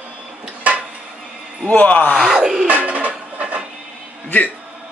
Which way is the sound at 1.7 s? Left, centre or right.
Left.